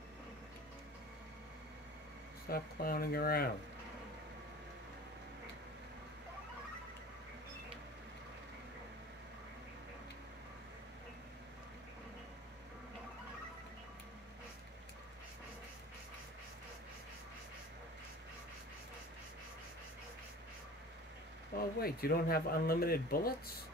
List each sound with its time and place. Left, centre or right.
2.5 s speech: left
21.7 s speech: left